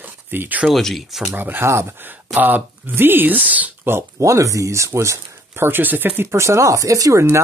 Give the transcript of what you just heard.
The trilogy from Robin Hobb. These, well, one of these was purchased at 50% off. If you are